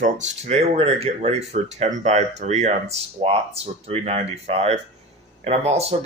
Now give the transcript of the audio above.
Folks, today we're going to get ready for 10 by 3 on squats with 395. And I'm also